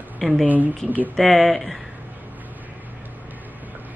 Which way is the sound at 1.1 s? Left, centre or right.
Centre.